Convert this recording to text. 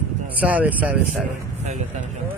Sabe, sabe, sabe. Sabe lo que están ayudando.